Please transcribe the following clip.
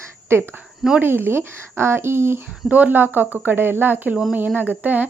Tip. ನೋಡಿ, ಇಲ್ಲಿ ಈ ಡೋರ್ ಲಾಕ್ ಹಾಕೋ ಕಡೆ ಎಲ್ಲ ಕೆಲವೊಮ್ಮೆ ಏನಾಗುತ್ತೆ.